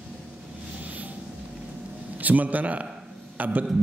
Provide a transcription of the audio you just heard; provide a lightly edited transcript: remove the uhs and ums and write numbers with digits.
Sementara Abad.